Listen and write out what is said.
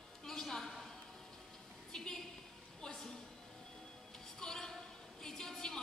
Нужна. Теперь осень. Скоро придет зима.